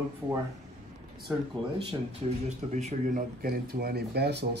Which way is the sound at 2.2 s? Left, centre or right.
Right.